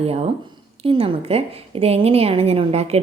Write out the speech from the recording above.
ആവും. ഇനി നമുക്ക് ഇതെങ്ങനെയാണ് ഞാൻ ഉണ്ടാക്കി.